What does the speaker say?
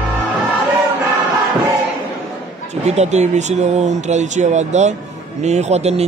Txikitatik bizi dugun tradizio bat da, ni joaten.